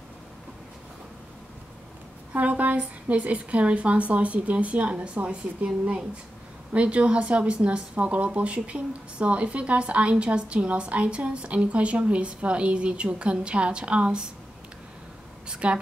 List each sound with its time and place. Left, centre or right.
2.3 s speech: right
15.4 s speech: right